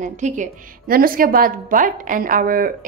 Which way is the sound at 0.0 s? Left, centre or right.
Right.